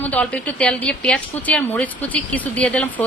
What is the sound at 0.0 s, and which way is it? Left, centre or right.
A woman's voice, centre.